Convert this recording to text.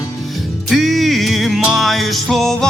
Ти маєш слова.